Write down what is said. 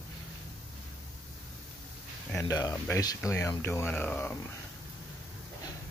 And basically I'm doing